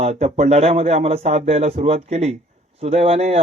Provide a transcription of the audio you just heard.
त्या लढ्यामध्ये आम्हाला साथ द्यायला सुरुवात केली. सुदैवाने.